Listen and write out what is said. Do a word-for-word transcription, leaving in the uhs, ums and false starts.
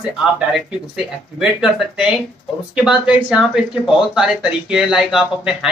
से आप डायरेक्टली उसे एक्टिवेट कर सकते हैं। और उसके बाद गाइस यहाँ पे इसके बहुत सारे तरीके हैं, लाइक आप अपने हैंड।